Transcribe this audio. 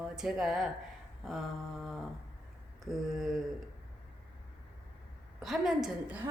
제가 그 화면.